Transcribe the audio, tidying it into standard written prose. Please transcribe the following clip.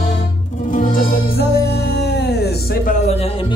Muchas felicidades ahí para doña Emilia.